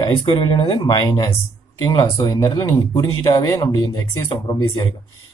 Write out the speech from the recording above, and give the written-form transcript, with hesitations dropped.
I square value என்னது? Minus. ஓகேங்களா? So இந்த இடத்துல நீங்கள் புரிஞ்சிட்டாவே நம்மளுக்கு இந்த எக்ஸசைஸ் ரொம்ப ரொம்ப ஈஸியாக இருக்கும்.